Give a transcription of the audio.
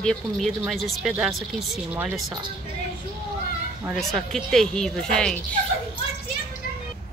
Teria comido mais esse pedaço aqui em cima, olha só. Olha só que terrível, gente.